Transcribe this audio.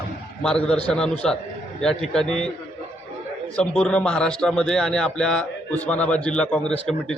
मार्गदर्शनानुसार या ठिकाणी संपूर्ण महाराष्ट्रामध्ये आणि आपल्या उस्मानाबाद जिल्हा काँग्रेस कमिटी.